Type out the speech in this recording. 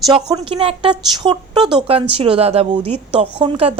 যখন কিনা একটা ছোট্ট দোকান ছিল দাদা বৌদি, তখনকার।